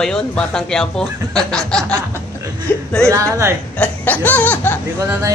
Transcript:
Yun? Batang Quiapo. Wala na eh. Hindi ko na.